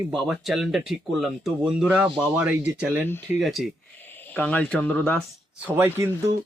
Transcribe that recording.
বাবার চ্যানেলটা ঠিক করলাম। তো বন্ধুরা, বাবার এই যে চ্যানেল, ঠিক আছে, কাঙাল চন্দ্র দাস, সবাই কিন্তু।